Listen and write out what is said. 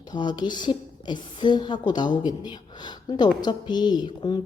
더하기 10S 하고 나오겠네요. 근데 어차피